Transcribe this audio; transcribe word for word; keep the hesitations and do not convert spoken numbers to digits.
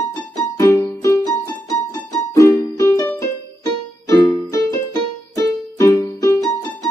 (no speech)